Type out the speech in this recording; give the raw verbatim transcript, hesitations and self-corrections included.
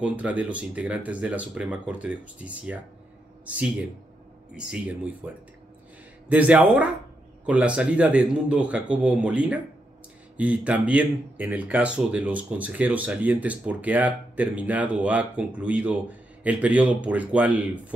Contra de los integrantes de la Suprema Corte de Justicia siguen y siguen muy fuerte. Desde ahora, con la salida de Edmundo Jacobo Molina y también en el caso de los consejeros salientes, porque ha terminado, ha concluido el periodo por el cual fue